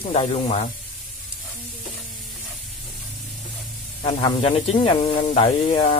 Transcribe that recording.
Đây luôn mà. Anh hầm cho nó chín, anh đậy.